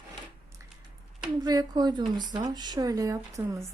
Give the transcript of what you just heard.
Bunu buraya koyduğumuzda, şöyle yaptığımızda.